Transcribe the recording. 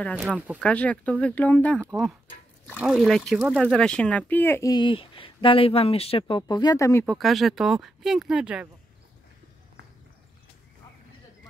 Teraz Wam pokażę, jak to wygląda. O, i leci woda, zaraz się napiję i dalej Wam jeszcze poopowiadam i pokażę to piękne drzewo.